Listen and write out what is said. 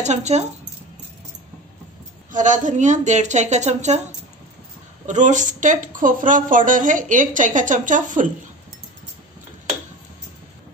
चमचा, हरा धनिया 1.5 चाय का चमचा, रोस्टेड खोपरा पाउडर है 1 चाय का चमचा फुल।